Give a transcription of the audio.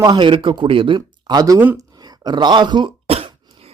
இருக்கக்கூடியது. அதுவும் ராகு.